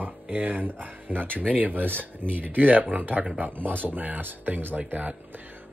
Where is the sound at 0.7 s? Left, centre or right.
Right.